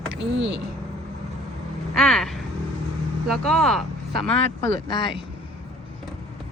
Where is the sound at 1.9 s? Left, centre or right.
Centre.